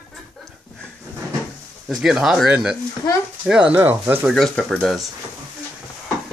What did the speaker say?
It's getting hotter, isn't it? Huh? Yeah, I know. That's what ghost pepper does.